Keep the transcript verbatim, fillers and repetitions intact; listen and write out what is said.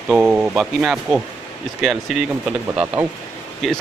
तो बाकी मैं आपको इसके L C D के मतलब बताता हूँ कि।